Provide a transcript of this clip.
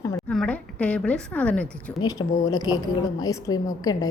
നമ്മുടെ ടേബിളിൽ സാധനം എത്തിച്ചു. പിന്നെ ഇഷ്ടംപോലെ കേക്കുകളും ഐസ്ക്രീമും ഒക്കെ ഉണ്ടായിരുന്നു.